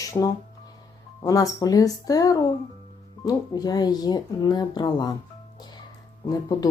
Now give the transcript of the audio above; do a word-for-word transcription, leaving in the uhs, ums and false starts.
Вона з поліестеру, ну, я її не брала. Не подобається.